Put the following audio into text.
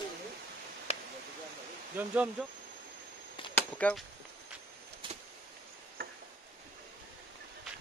Jom, jom, jom. Bukan.